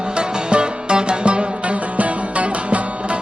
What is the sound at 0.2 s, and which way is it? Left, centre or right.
Music, right.